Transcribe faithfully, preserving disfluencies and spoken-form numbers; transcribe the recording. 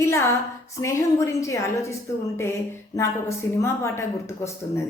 ఇలా స్నేహం గురించి ఆలోచిస్తూ ఉంటే నాకు ఒక సినిమా పాట గుర్తుకొస్తున్నది.